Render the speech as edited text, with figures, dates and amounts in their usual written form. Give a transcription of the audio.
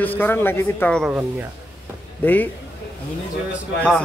Use করেন নাকি মিথ্যা কথা কন মিয়া? দেই। আমি নিজে। হ্যাঁ।